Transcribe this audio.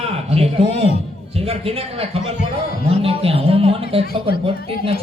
અને તું? સિંગર કિને કહેવાય, ખબર પડો? મને ક્યાં, મને કઈ ખબર પડતી જ નથી.